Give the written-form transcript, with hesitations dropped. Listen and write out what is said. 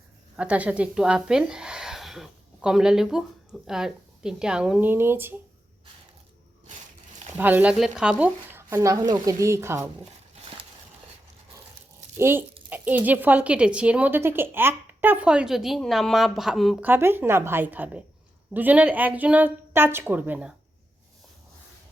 আর তার সাথে একটু আপেল, কমলা লেবু আর তিনটে আঙুর নিয়ে নিয়েছি। ভালো লাগলে খাবো, আর না হলে ওকে দিয়েই খাওয়াবো। এই এই যে ফল কেটেছি, এর মধ্যে থেকে একটা ফল যদি না মা খাবে না ভাই খাবে, দুজনের একজনের টাচ করবে না।